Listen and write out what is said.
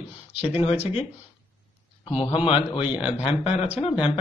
সেদিন হয়েছে কি, মুহাম্মদ ওই ভ্যাম্পায়ার আছে না, ভ্যাম্পায়ার।